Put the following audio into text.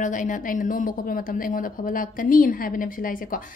ꯑꯩꯅ ꯅꯣꯝꯕ ꯈꯣꯠꯄ ꯃꯇꯝꯗ ꯑꯩꯉꯣꯟꯗ ꯑꯐꯕ ꯂꯥꯛꯀꯅꯤꯅ ꯍꯥꯏꯕꯅꯦꯕ ꯁꯤ ꯂꯥꯏꯁꯦꯀꯣ.